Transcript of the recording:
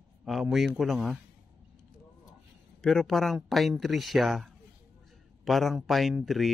Amuyin ko lang ha. Pero parang pine tree siya. Parang pine tree.